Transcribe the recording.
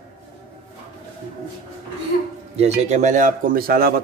जैसे कि मैंने आपको मसाला।